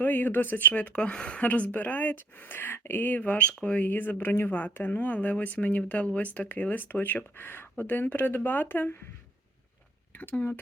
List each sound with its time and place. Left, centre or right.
0.0 s speech: left
10.2 s speech: left